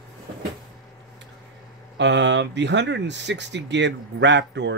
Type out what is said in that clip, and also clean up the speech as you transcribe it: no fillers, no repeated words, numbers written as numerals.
The 160 gig Raptor